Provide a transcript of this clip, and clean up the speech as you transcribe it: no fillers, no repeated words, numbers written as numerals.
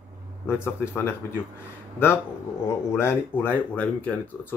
לא הצלחתי לפענח בדיוק. אולי במקרה אני צודק.